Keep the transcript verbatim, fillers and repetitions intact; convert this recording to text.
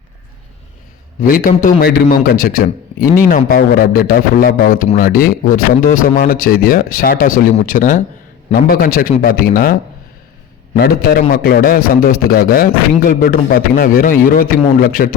Welcome to My Dream Home Construction. இன்னைக்கு நான் பார்க்க போகிற அப்டேட்டாக ஃபுல்லாக பார்க்கறதுக்கு முன்னாடி ஒரு சந்தோஷமான செய்தியை ஷார்ட்டாக சொல்லி முடிச்சிடறேன். நம்ம கன்ஸ்ட்ரக்ஷன் பார்த்தீங்கன்னா நடுத்தர மக்களோட சந்தோஷத்துக்காக சிங்கிள் பெட்ரூம் பார்த்தீங்கன்னா வெறும் இருபத்தி மூணு லட்சத்து.